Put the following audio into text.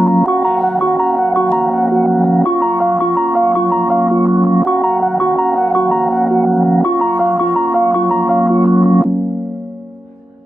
(no speech)